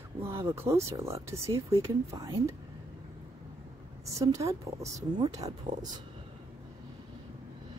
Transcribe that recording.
We'll have a closer look to see if we can find some tadpoles, some more tadpoles.